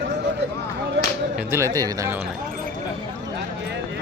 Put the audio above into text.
ఎద్దులు అయితే ఈ విధంగా ఉన్నాయి.